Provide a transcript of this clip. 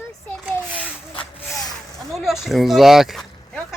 А ну, Льошик, Рюкзак.